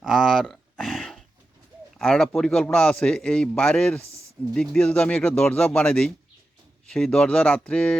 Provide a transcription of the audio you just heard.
আর একটা পরিকল্পনা আছে, এই বাইরের দিক দিয়ে যদি আমি একটা দরজা বানিয়ে দিই, সেই দরজা রাত্রে।